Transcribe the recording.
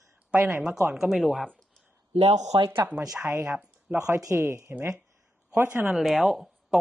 ไปไหนมาก่อนก็ไม่รู้ครับ แล้วค่อยกลับมาใช้ครับ แล้วค่อยเทเห็นไหมเพราะฉะนั้นแล้วตรง